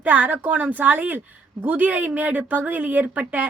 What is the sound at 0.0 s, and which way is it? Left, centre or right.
A woman's voice, right.